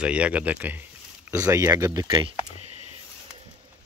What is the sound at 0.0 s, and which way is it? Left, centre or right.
Speech, centre.